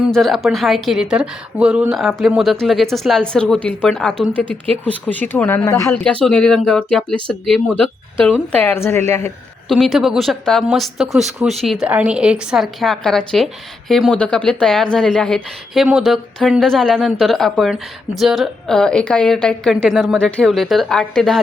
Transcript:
जर आपण हाय केली तर वरून आपले मोदक लगेचच लालसर होतील, पण आतून ते तितके खुसखुशीत होणार नाही. हलक्या सोनेरी रंगावरती आपले सगळे मोदक तळून तयार झालेले आहेत. तुम्ही इथे बघू शकता, मस्त खुसखुशीत आणि एकसारख्या आकाराचे हे मोदक आपले तयार झालेले आहेत. हे मोदक थंड झाल्यानंतर आपण जर एका एअरटाईट कंटेनरमध्ये ठेवले तर 8 ते 10.